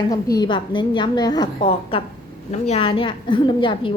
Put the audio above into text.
คัมภีร์แบบเน้นย้ำเลยค่ะปอกกับน้ำยาเนี่ย น้ำยาพี